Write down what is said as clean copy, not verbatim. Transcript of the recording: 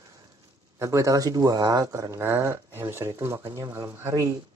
Kenapa kita kasih dua? Karena hamster itu makannya malam hari.